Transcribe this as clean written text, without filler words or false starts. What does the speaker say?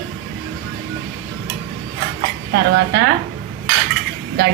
తర్వాత.